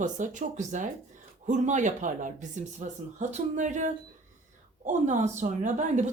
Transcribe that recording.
Sivas'a çok güzel hurma yaparlar bizim Sivas'ın hatunları. Ondan sonra ben de bu